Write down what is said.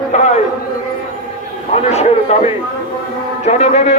তাই মানুষের দাবি, জনগণের।